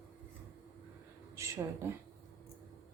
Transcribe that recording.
Şöyle.